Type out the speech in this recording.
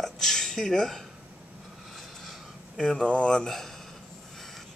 Here and on.